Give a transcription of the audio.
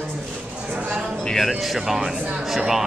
You got it? Siobhan. Siobhan.